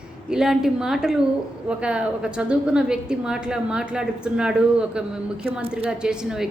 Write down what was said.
ఇలాంటి మాటలు ఒక చదువుకున్న వ్యక్తి మాట్లాడుతున్నాడు, ఒక ముఖ్యమంత్రిగా చేసిన వ్యక్తి.